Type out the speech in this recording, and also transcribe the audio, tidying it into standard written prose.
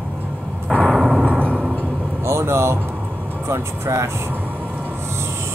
Oh no. Crunch crash.